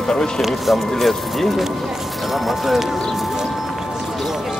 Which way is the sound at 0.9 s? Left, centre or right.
Centre.